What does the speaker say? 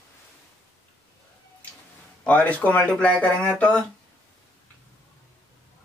और इसको मल्टीप्लाई करेंगे तो।